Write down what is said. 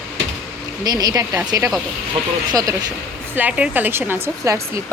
দেন এটা একটা আছে, এটা কত? 1700। ফ্ল্যাটের কালেকশন আছে, ফ্ল্যাট স্লিপার।